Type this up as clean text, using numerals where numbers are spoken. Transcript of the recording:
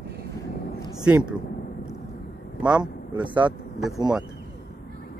Simplu. M-am lăsat de fumat.